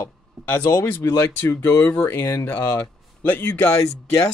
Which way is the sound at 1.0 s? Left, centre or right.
Left.